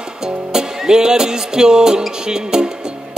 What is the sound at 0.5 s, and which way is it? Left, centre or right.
Music, centre.